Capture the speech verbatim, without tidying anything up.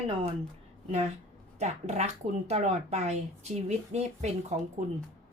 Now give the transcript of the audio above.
นอนนะ จะรักคุณตลอดไปชีวิตนี้เป็นของคุณ